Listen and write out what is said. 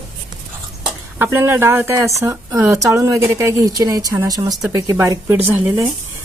आपल्याला डाळ काय असं चाळून वगैरे काय घ्यायची नाही, छान असं मस्तपैकी बारीक पीठ झालेलं आहे.